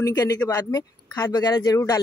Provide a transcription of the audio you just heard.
करने के बाद में खाद वगैरह ज़रूर डालें।